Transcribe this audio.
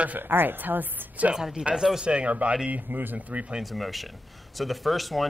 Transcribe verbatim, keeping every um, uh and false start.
Perfect. All right, tell us, tell us how to do this. As I was saying, our body moves in three planes of motion. So the first one